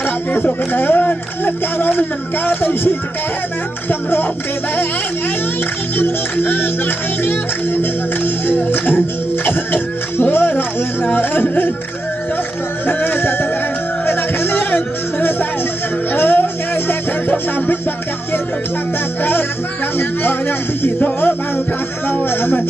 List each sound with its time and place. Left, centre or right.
0.0 s a sound: left
0.5 s speech: left
5.9 s music: left
12.8 s music: left
16.1 s speech: left
20.0 s speech: left
22.1 s speech: left